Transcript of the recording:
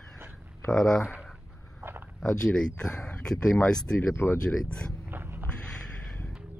Para a direita, que tem mais trilha pela direita.